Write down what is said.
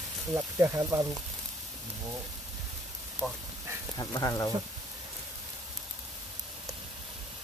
Lăp chơ hăn ƀăn. Hăn ƀăn lâu.